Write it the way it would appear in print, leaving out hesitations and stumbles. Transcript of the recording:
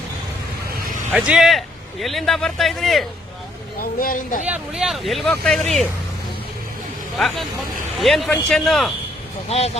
ಅಜ್ಜಿ, ಎಲ್ಲಿಂದ ಬರ್ತಾ ಇದ್ರಿ? ಎಲ್ಲಿಗೆ ಹೋಗ್ತಾ ಇದ್ರಿ? ಏನ್ ಫಂಕ್ಷನ್?